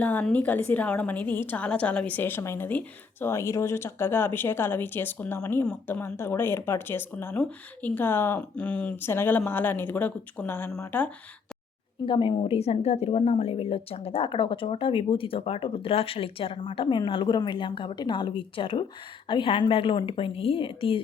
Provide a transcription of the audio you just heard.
ఇలా అన్నీ కలిసి రావడం అనేది చాలా చాలా విశేషమైనది. సో ఈరోజు చక్కగా అభిషేకాలు అవి చేసుకుందామని మొత్తం అంతా కూడా ఏర్పాటు చేసుకున్నాను. ఇంకా శనగల మాల అనేది కూడా గుచ్చుకున్నాను అనమాట. ఇంకా మేము రీసెంట్గా తిరువన్నామలై వెళ్ళొచ్చాం కదా, అక్కడ ఒక చోట విభూతితో పాటు రుద్రాక్షలు ఇచ్చారనమాట. మేము నలుగురం వెళ్ళాం కాబట్టి 4 ఇచ్చారు. అవి హ్యాండ్ బ్యాగ్లో ఉండిపోయినాయి.